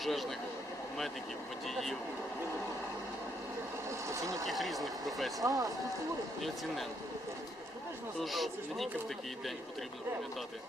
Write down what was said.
Пожежних, медиків, водіїв, працівників різних професій неоціненно. Тож не тільки в такий день потрібно пам'ятати.